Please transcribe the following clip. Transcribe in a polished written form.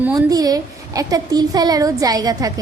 মন্দিরের একটা তিল ফেলারও জায়গা থাকে।